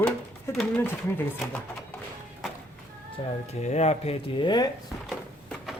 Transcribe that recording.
해드리는 제품이 되겠습니다. 자, 이렇게 앞에 뒤에.